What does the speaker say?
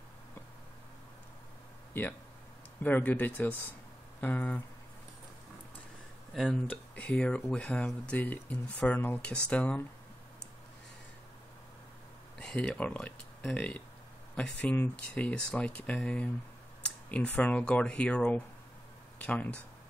Yeah, very good details. And here we have the Infernal Kastellan. He are like a, I think he is like a Infernal Guard hero kind.